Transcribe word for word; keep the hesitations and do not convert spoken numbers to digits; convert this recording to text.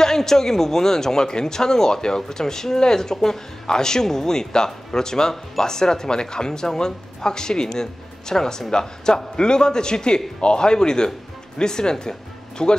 디자인적인 부분은 정말 괜찮은 것 같아요. 그렇지만 실내에서 조금 아쉬운 부분이 있다. 그렇지만 마세라티만의 감성은 확실히 있는 차량 같습니다. 자, 르반떼 지티 어, 하이브리드, 리스렌트 두 가지.